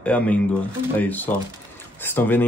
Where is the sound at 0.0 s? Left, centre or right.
Centre.